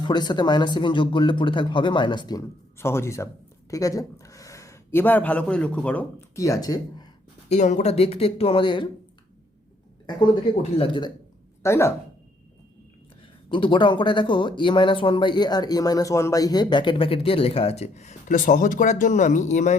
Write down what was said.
ফোরের সাথে -7 যোগ করলে পড়ে থাক হবে -3, সহজ হিসাব, ঠিক আছে? এবার ভালো করে লক্ষ্য করো কি আছে। এই অঙ্কটা দেখতে একটু আমাদের এখনও দেখে কঠিন লাগছে, তাই না? কিন্তু গোটা অঙ্কটা দেখো, a minus one by a R a minus one by a bracket bracket দিয়ে লেখা আছে। তাহলে সহজ করার জন্য আমি এ।